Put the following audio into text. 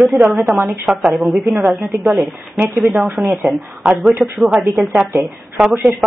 বিরোধী দলনেতা মানিক সরকার এবং বিভিন্ন রাজনৈতিক দলের নেতৃবৃন্দ অংশ নিয়েছেন। আজ বৈঠক শুরু হয় বিকেল 4টায়। সর্বশেষ।